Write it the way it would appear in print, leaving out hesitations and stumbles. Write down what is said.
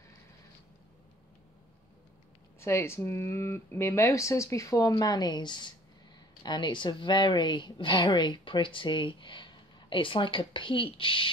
So it's Mimosas Before Mannies, and it's a very, very pretty, it's like a peach.